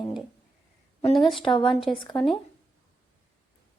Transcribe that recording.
ముందుగా stove on చేసుకొని.